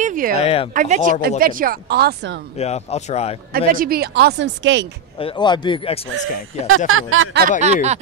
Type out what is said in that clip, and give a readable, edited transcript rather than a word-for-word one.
You. I am. I bet you're awesome. Yeah, I'll try. I bet you'd be awesome skank. Oh, I'd be an excellent skank. Yeah, definitely. How about you?